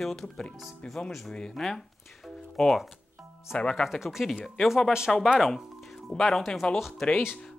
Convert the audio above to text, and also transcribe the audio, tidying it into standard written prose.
Outro príncipe. Vamos ver, né? Ó, saiu a carta que eu queria. Eu vou abaixar o barão. O barão tem o valor 3.